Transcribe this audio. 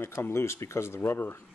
To come loose because of the rubber.